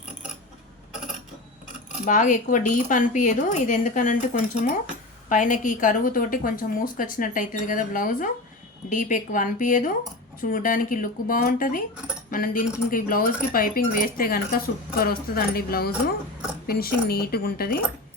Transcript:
బాగా ఎక్కువ డీప్ అనిపించదు ఇది, ఎందుకనంటే కొంచెము పైనకి కరువుతోటి కొంచెం మూసుకొచ్చినట్టు అవుతుంది కదా బ్లౌజు, డీప్ ఎక్కువ అనిపించదు. చూడడానికి లుక్ బాగుంటుంది. మనం దీనికి ఇంకా ఈ బ్లౌజ్కి పైపింగ్ వేస్తే కనుక సూపర్ వస్తుందండి బ్లౌజు, ఫినిషింగ్ నీట్గా ఉంటుంది.